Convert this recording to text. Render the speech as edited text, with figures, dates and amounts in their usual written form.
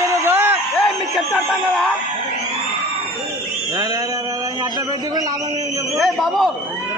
మీకు చెప్తా అర్థం కదా. అట్లా పెట్టి కూడా లాభం ఏం చెప్పు. ఏ బాబు.